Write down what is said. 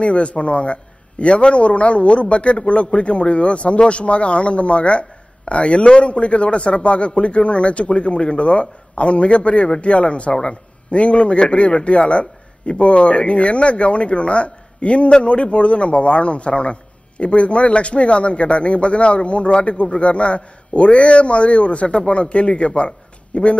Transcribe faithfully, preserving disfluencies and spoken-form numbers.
Waste பண்ணுவாங்க. எவன் ஒரு நாள் ஒரு பக்கெட்டுக்குள்ள குளிக்க முடியுதோ, சந்தோஷமாக ஆனந்தமாக எல்லோரும் குளிக்கிறத விட சிறப்பாக குளிக்கணும்னு நினைச்சு குளிக்க முடிகின்றதோ அவன் மிகப்பெரிய வெற்றியாளன் சரவணன். நீங்களும் மிகப்பெரிய வெற்றியாளர். இப்போ நீங்க என்ன கவனிக்கணும்னா, இந்த நொடி பொழுது நம்ம வாழணும் சரவணன். இப்போ இதுக்கு முன்னாடி லட்சுமிகாந்தன் கேட்டார். நீங்க பாத்தீங்கன்னா அவர் மூன்று வாட்டி கூப்பிட்டுருக்காருன்னா ஒரே மாதிரி ஒரு செட்டப்பான கேள்வி கேட்பார். இப்போ இந்த